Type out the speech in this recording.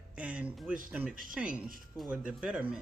And wisdom exchanged for the betterment.